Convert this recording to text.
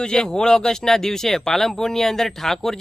જે 16 ઓગસ્ટના દિવસે પાલનપુરની અંદર ઠાકોરજી.